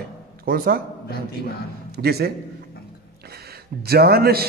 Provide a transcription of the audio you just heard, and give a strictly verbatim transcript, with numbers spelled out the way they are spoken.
कौन सा? भ्रांतिमान। जैसे जान।